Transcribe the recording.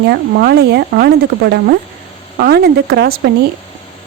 மாலையை ஆனந்துக்கு போடாமல் ஆனந்தை கிராஸ் பண்ணி.